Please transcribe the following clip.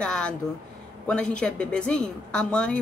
Quando a gente é bebezinho, a mãe